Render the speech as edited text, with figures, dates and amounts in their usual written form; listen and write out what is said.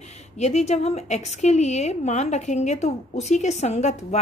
यदि जब हम x के लिए मान रखेंगे तो उसी के संगत